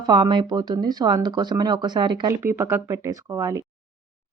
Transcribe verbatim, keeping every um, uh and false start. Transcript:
Form అయిపోతుంది. So అందుకోసమని ఒకసారి కలిపి పక్కకు పెట్టేసుకోవాలి.